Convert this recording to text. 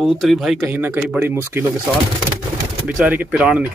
कबूतरी भाई कहीं ना कहीं बड़ी मुश्किलों के साथ बेचारे के प्राण निकले।